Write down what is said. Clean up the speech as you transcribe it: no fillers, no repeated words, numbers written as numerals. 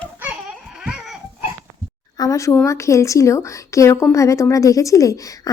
আমার সুমা খেলছিল কীরকমভাবে তোমরা দেখেছিলে?